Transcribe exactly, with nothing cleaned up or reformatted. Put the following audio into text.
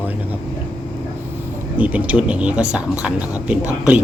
อยนะครับ นี่เป็นชุดอย่างนี้ก็สามพันนะครับ เป็นพระกริ่ง